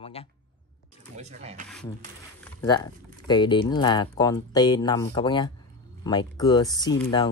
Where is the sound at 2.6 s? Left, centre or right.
Centre.